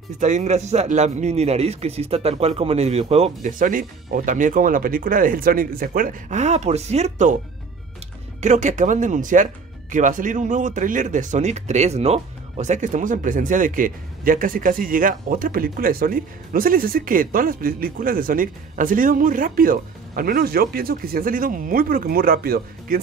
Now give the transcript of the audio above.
Está bien graciosa la mini nariz, que sí está tal cual como en el videojuego de Sonic, o también como en la película del Sonic, ¿se acuerdan? Ah, por cierto, creo que acaban de anunciar que va a salir un nuevo tráiler de Sonic 3, ¿no? O sea que estamos en presencia de que ya casi casi llega otra película de Sonic. ¿No se les hace que todas las películas de Sonic han salido muy rápido? Al menos yo pienso que sí han salido muy pero que muy rápido. ¿Quién